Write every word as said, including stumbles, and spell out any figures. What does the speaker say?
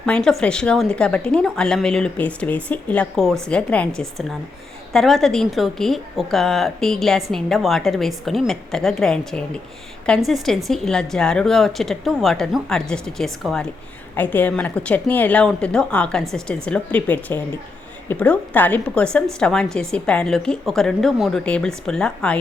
మా ఇంట్లో ఫ్రెష్గా ఉంది కాబట్టి నేను అల్లం వెల్లుల్లి పేస్ట్ వేసి ఇలా కోర్స్గా గ్రైండ్ చేస్తున్నాను. తర్వాత దీంట్లోకి ఒక టీ గ్లాస్ నిండా వాటర్ వేసుకొని మెత్తగా గ్రైండ్ చేయండి. కన్సిస్టెన్సీ ఇలా జారుడుగా వచ్చేటట్టు వాటర్ను అడ్జస్ట్ చేసుకోవాలి. అయితే మనకు చట్నీ ఎలా ఉంటుందో ఆ కన్సిస్టెన్సీలో ప్రిపేర్ చేయండి. ఇప్పుడు తాలింపు కోసం స్టవ్ ఆన్ చేసి ప్యాన్లోకి ఒక రెండు మూడు టేబుల్ స్పూన్ల ఆయిల్.